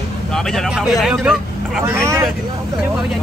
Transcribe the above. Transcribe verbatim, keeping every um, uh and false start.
Rồi bây giờ ông Long đi bán chứ đi. Ông Long đi bán chứ đi. Nhưng mà bây giờ.